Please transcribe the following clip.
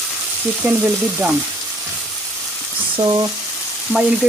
Chicken will be done. So my